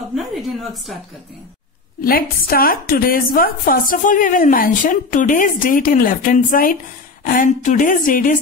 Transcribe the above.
अपना written work start करते हैं। Let's start today's work. First of all, we will mention today's date in left hand side and today's date is